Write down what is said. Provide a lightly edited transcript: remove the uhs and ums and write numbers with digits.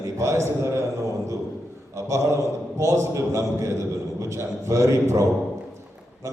ನಿಭಾಯಿಸಿದ್ದಾರೆ ಅನ್ನೋ ಒಂದು ಬಹಳ ಒಂದು ಪಾಸಿಟಿವ್ ನಂಬಿಕೆ ಇದೆ, which I am very proud.